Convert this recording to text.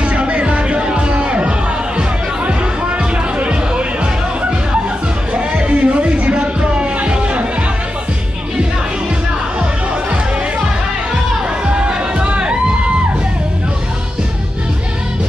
小妹大哥。哎，李荣一起来。